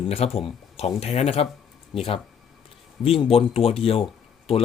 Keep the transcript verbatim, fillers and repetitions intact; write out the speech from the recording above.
นะครับผมของแท้นะครับนี่ครับ วิ่งบนตัวเดียวตัว